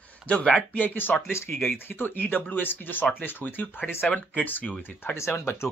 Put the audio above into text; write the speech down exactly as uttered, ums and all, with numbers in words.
जब VAT P I की shortlist की गई थी तो E W S की जो शॉर्टलिस्ट हुई थी सैंतीस किड्स की हुई थी, सैंतीस बच्चों।